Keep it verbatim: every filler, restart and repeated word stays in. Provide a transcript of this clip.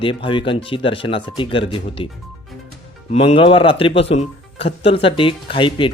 भाविकांची दर्शनासाठी गर्दी होती. मंगळवार रात्रीपासून खत्तलसाठी खाईपेठ.